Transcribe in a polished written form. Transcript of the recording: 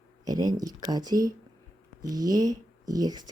ln 2까지 2의 2x.